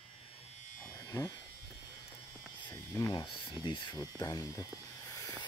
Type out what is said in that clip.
Bueno, seguimos disfrutando.